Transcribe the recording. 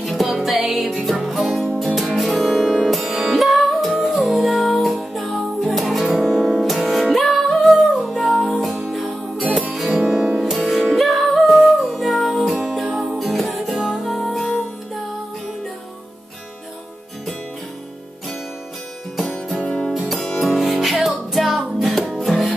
Keep a baby from hope. No, no, no. No, no, no. No, no, no, no, no, no, no, no. Held down.